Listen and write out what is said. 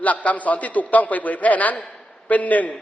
หลักคำสอนที่ถูกต้องไปเผยแพร่นั้น เป็นหนึ่ง